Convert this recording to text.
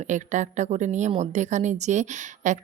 একটা একটা করে নিয়ে মধ্যেখানে যে এক।